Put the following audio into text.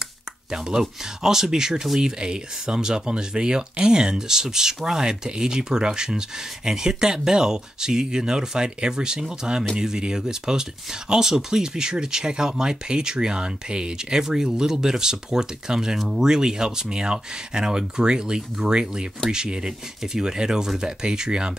down below. Also, be sure to leave a thumbs up on this video and subscribe to AG Productions and hit that bell so you get notified every single time a new video gets posted. Also, please be sure to check out my Patreon page. Every little bit of support that comes in really helps me out, and I would greatly, greatly appreciate it if you would head over to that Patreon